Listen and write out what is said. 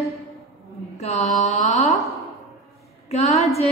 गा, गाजर।